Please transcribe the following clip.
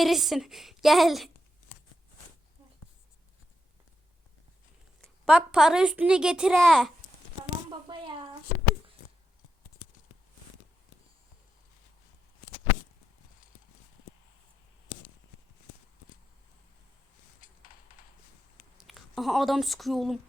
Verirsin. Gel. Bak para üstüne getir he. Tamam baba ya. Aha adam sıkıyor oğlum.